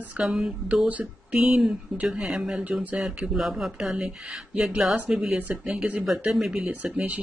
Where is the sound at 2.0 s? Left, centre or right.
Centre.